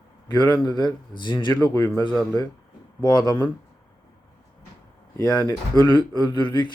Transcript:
Gören de der Zincirlikuyu mezarlığı bu adamın yani öldürdüğü.